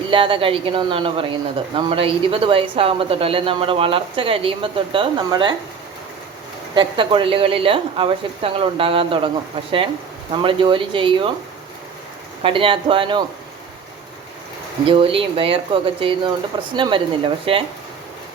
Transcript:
ഇല്ലാതെ കഴിക്കണമെന്നാണ് പറയുന്നത്. നമ്മുടെ 20 വയസ്സാകുമ്പോൾ തൊട്ട്, അല്ലെങ്കിൽ നമ്മുടെ വളർച്ച കഴിയുമ്പോൾ തൊട്ട് നമ്മുടെ രക്തക്കുഴലുകളിൽ അവക്ഷിപ്തങ്ങൾ ഉണ്ടാകാൻ തുടങ്ങും. പക്ഷേ നമ്മൾ ജോലി ചെയ്യുകയും കഠിനാധ്വാനവും ജോലിയും വിയർക്കുകയൊക്കെ ചെയ്യുന്നതുകൊണ്ട് പ്രശ്നം വരുന്നില്ല. പക്ഷേ.